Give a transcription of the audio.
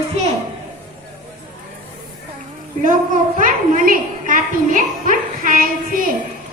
છે. લોકો પણ મને કાપીને પણ ખાય છે.